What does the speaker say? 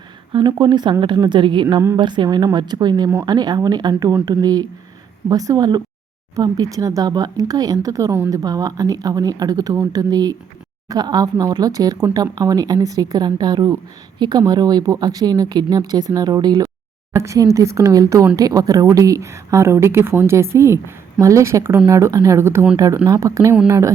అనుకోని సంఘటన జరిగి నంబర్స్ ఏమైనా మర్చిపోయిందేమో అని అవని అంటూ ఉంటుంది. బస్సు వాళ్ళు పంపించిన దాబా ఇంకా ఎంత దూరం ఉంది బావా అని అవని అడుగుతూ ఉంటుంది. ఇంకా హాఫ్ అన్ అవర్లో చేరుకుంటాం అవని అని శ్రీకర్ అంటారు. ఇక మరోవైపు అక్షయ్ను కిడ్నాప్ చేసిన రౌడీలు అక్షయ్ని తీసుకుని వెళ్తూ ఉంటే ఒక రౌడీ ఆ రౌడీకి ఫోన్ చేసి మల్లేష్ ఎక్కడున్నాడు అని అడుగుతూ ఉంటాడు. నా పక్కనే ఉన్నాడు.